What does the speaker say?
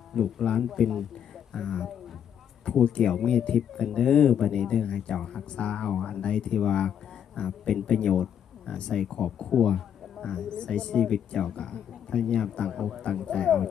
ລູກຫຼານເປັນຜົວແກ້ວເມຍທິບກັນເດີ ບັດນີ້ເດີ ໃຫ້ເຈົ້າຮັກສາເອົາອັນໃດທີ່ວ່າເປັນປະໂຫຍດໃສ່ຄອບຄົວ ໃສ່ຊີວິດເຈົ້າ ກະພະຍາຍາມຕັ້ງອົກຕັ້ງໃຈເອົາ